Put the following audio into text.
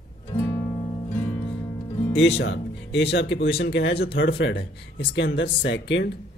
A sharp, A sharp की position क्या है, जो थर्ड फ्रेट है इसके अंदर सेकंड,